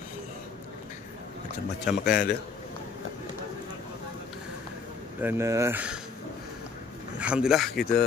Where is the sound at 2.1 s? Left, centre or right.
Left.